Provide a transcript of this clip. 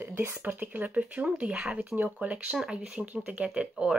This particular perfume? Do you have it in your collection? Are you thinking to get it, or